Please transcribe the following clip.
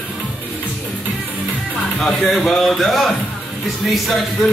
Okay, well done. This knee starts really.